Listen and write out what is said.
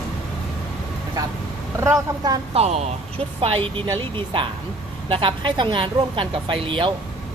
นะครับเราทำการต่อชุดไฟ Denali D3 นะครับให้ทำงานร่วมกันกับไฟเลี้ยว